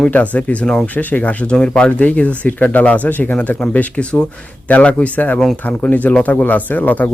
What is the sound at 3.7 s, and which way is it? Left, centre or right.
Speech, centre.